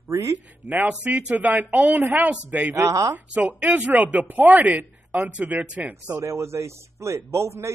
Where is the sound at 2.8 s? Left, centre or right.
Right.